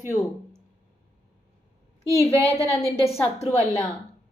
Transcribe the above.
You. ഈ വേദന നിന്റെ ശത്രുവല്ല.